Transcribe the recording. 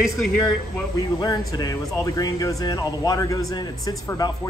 Basically here, what we learned today was all the grain goes in, all the water goes in, it sits for about 40